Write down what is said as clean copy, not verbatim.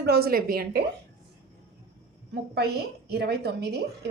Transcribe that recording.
బ్లౌజులు ఎవి అంటే 30, 29.